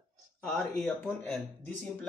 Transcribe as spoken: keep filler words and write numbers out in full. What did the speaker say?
R A upon L. This imply.